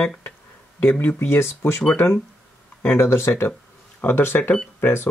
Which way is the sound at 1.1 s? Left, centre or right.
Left.